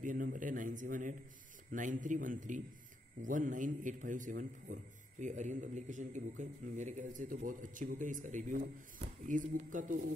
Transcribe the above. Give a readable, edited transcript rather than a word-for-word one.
Number है 9789313198574। तो ये अरिहंत पब्लिकेशन की बुक है, मेरे ख्याल से तो बहुत अच्छी बुक है। इसका रिव्यू इस बुक का तो।